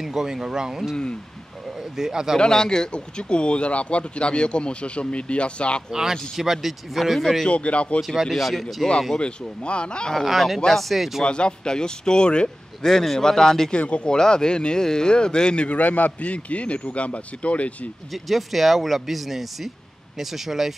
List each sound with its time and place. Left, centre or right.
0.0 s speech: centre
2.0 s speech: centre
2.3 s speech: centre
6.3 s speech: centre
7.4 s speech: left
8.2 s speech: centre
9.2 s speech: left
10.2 s speech: centre
11.2 s speech: left
12.8 s a man's voice: centre
13.7 s speech: left
14.0 s speech: centre; by 17.7 s left
18.1 s speech: centre